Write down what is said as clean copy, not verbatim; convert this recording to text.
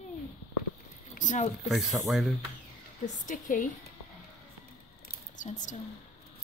Now, face that way, Luke. The sticky. Stand still.